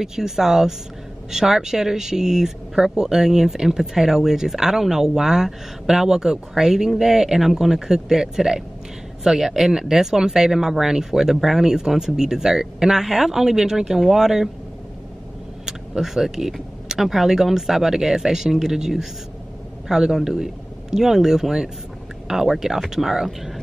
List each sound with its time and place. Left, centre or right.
0.0 s speech: centre
15.6 s speech: centre